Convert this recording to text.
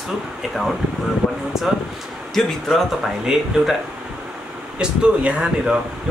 Facebook account खोल्नुपर्ने हुन्छ। त्यो भित्र तपाईले एउटा यस्तो यहाँनिर।